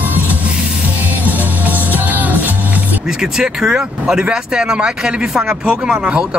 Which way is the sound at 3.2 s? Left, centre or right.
Centre.